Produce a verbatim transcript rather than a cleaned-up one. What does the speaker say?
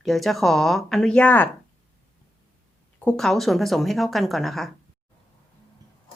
เดี๋ยวจะขออนุญาต คลุกเคล้าส่วนผสมให้เข้ากันก่อนนะคะ